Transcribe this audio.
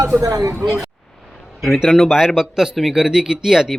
तर मित्रांनो, बाहेर बघताच तुम्ही गर्दी किती आहे ती.